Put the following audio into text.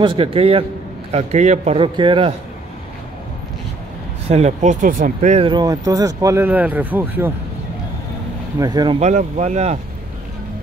Que aquella parroquia era el apóstol San Pedro, entonces, ¿cuál es la del refugio? Me dijeron, va la.